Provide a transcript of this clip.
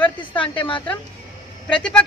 ప్రవర్తిస్తా అంటే మాత్రం ప్రతిపక్ష.